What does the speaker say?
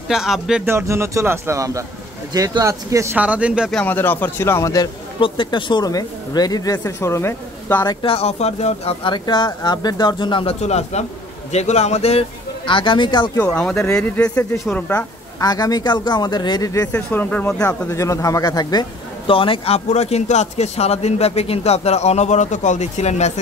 একটা আপডেট দেওয়ার জন্য চলে আসলাম আমরা, যেহেতু আজকে সারাদিন ব্যাপী আমাদের অফার ছিল আমাদের প্রত্যেকটা শোরুমে, রেডি ড্রেসের শোরুমে। তো আরেকটা অফার দেওয়ার, আরেকটা আপডেট দেওয়ার জন্য আমরা চলে আসলাম, যেগুলো আমাদের আগামীকালকেও আমাদের রেডি ড্রেসের যে শোরুমটা, আগামীকালকেও আমাদের রেডি ড্রেসের শোরুমটার মধ্যে আপনাদের জন্য ধামাকা থাকবে। তো অনেক আপুরা কিন্তু আজকে সারাদিন ব্যাপী কিন্তু আপনারা অনবরত কল দিচ্ছিলেন, মেসেজ।